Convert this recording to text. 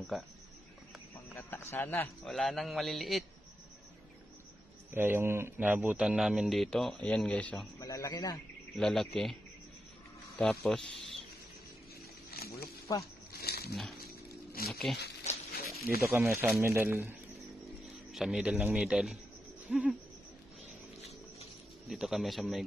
Panggata sana. Wala nang maliliit. Kaya yung naabutan namin dito, ayan guys, oh. Malalaki na. Lalaki. Tapos bulok pa. Na, laki. Dito kami sa middle ng middle. Dito kami sa may